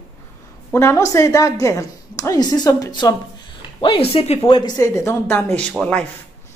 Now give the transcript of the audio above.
Una know say that girl, when you see people wey be say they don damage for life.